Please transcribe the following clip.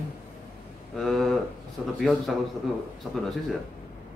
Satu vial itu satu dosis ya.